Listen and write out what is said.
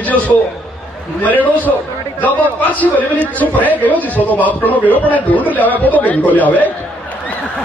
जो सो मरेड़ो सो जब आप पाछी भले भले चुप रह गयो जिसो तो बाप कणो गयो पण ढूंढ लियावे वो तो को लियावे।